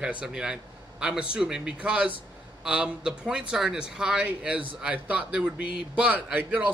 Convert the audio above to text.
Past 79, I'm assuming, because the points aren't as high as I thought they would be, but I did also